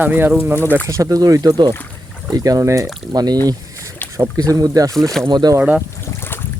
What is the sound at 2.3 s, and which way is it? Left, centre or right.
Speech, right.